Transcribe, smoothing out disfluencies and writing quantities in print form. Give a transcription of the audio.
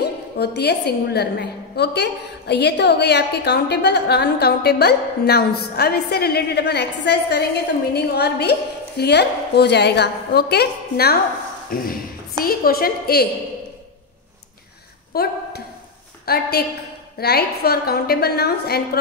होती है सिंगुलर में। ओके, ये तो हो गई आपके काउंटेबल और अनकाउंटेबल नाउन्स। अब इससे रिलेटेड अपन एक्सरसाइज करेंगे तो मीनिंग और भी क्लियर हो जाएगा। Okay, now see question A, put a tick right for countable nouns and.